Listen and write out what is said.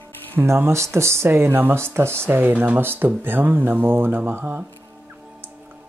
Namastasyai Namastasyai Namastubhyam Namo Namaha.